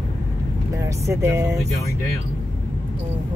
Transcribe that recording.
Mercedes. Definitely going down.